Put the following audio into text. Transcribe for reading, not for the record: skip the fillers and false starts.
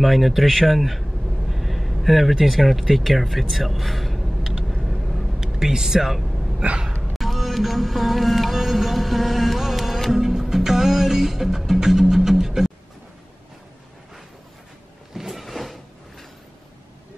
My nutrition, and everything's gonna take care of itself. Peace out.